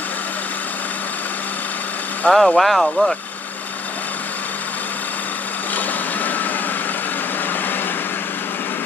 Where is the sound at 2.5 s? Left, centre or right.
Centre.